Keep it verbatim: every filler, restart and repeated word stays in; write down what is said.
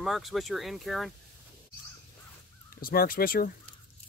Mark Swisher in, Karen? Is Mark Swisher?